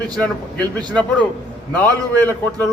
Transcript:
గెలిపించినప్పుడు 4,000 కోట్ల.